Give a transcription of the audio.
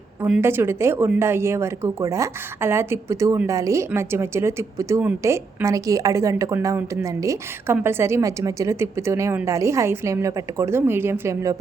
ఉండ చుడితే ఉండ అయ్యే వరకు కూడా అలా తిప్పుతూ ఉండాలి. మధ్య మధ్యలో తిప్పుతూ ఉంటే మనకి అడుగంటకుండా ఉంటుందండి. కంపల్సరీ మధ్య మధ్యలో తిప్పుతూనే ఉండాలి. హై ఫ్లేమ్లో పెట్టకూడదు, మీడియం ఫ్లేమ్లో.